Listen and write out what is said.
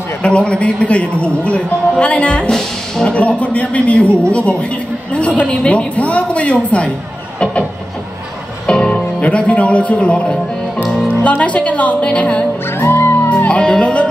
นักร้องอะไรไม่เคยเห็นหูก็เลย อะไรนะ นักร้องคนนี้ไม่มีหูก็บอก นักร้องคนนี้ไม่มี รองเท้าก็ไม่ยอมใส่ เดี๋ยวได้พี่น้องเราช่วยกันร้องนะ ร้องได้ช่วยกันร้องด้วยนะคะ เอาเดี๋ยวเราเริ่ม